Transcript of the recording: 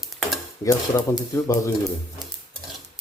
गॅसवर आपण ते तीळ भाजून घेऊया.